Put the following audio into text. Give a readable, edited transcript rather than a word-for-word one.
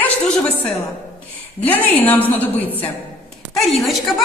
Теж дуже весела. Для неї нам знадобиться тарілочка.